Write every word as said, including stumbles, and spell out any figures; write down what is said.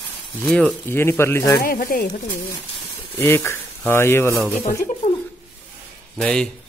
ये ये नहीं परली साइड एक, हाँ ये वाला होगा। नहीं।